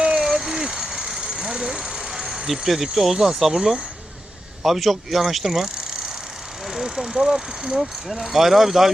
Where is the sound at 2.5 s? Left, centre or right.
Centre.